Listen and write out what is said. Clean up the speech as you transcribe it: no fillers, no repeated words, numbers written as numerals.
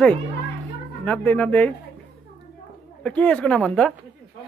नाप्दै नाप्दै के यसको नाम भन् त?